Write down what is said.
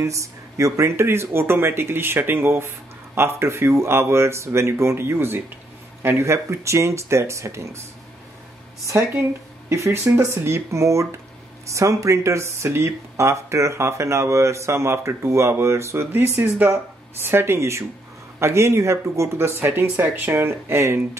Your printer is automatically shutting off after few hours when you don't use it, and you have to change that settings. Second, if it's in the sleep mode, some printers sleep after half an hour, some after 2 hours. So this is the setting issue. Again, you have to go to the setting section and